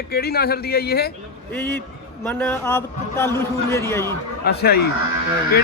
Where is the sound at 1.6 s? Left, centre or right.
Centre.